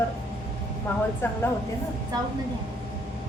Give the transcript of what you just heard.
माहोल चांगला होते ना. जाऊन घ्या.